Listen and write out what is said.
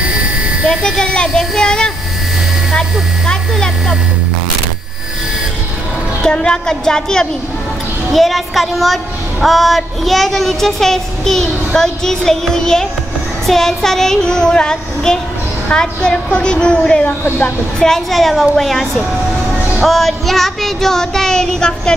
कैसे चल रहा है देख रहे हो ना। काटू काटू laptop, camera cut जाती है अभी। ये रहा इसका रिमोट और ये जो नीचे से इसकी कोई चीज़ लगी हुई है, सिलेंसर है, यूँ उड़ा के हाथ पे रखोगे यूँ उड़ेगा खुद ब खुद। सिलेंसर लगा हुआ है यहाँ से। और यहाँ पे जो होता है हेलीकॉप्टर।